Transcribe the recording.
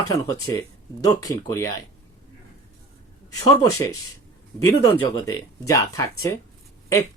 পাঠানো হচ্ছে দক্ষিণ কোরিয়ায়। সর্বশেষ বিনোদন জগতে যা থাকছে। এক।